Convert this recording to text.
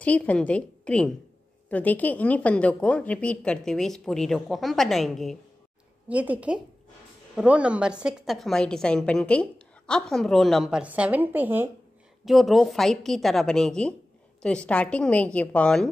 3 फंदे क्रीम। तो देखिए इन्हीं फंदों को रिपीट करते हुए इस पूरी रो को हम बनाएंगे। ये देखिए रो नंबर 6 तक हमारी डिज़ाइन बन गई। अब हम रो नंबर 7 पे हैं जो रो 5 की तरह बनेगी। तो स्टार्टिंग में ये 1।